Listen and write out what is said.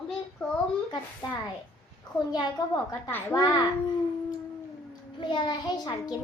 พี่ผม กระต่าย คุณยายก็บอกกระต่ายว่า มีอะไรให้ฉันกิน